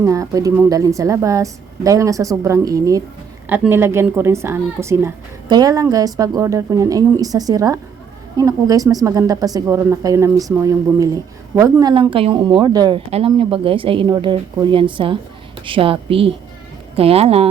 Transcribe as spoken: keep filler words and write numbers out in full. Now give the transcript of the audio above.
Nga pwede mong dalhin sa labas dahil nga sa sobrang init. At nilagyan ko rin sa aming kusina. Kaya lang guys, pag order ko niyan ay yung isa sira. Ay naku guys, mas maganda pa siguro na kayo na mismo yung bumili. Huwag na lang kayong umorder. Alam nyo ba guys, ay in-order ko yan sa Shopee. Kaya lang,